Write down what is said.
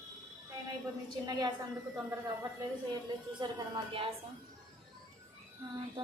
Time అయిపోతుంది. చిన్న gas అందుకు తొందరగా అవ్వట్లేదు, చేయట్లేదు. చూసారు కదా మా గ్యాస్.